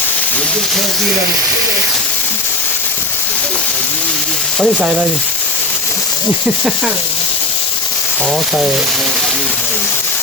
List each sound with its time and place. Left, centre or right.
4.6 s speech: centre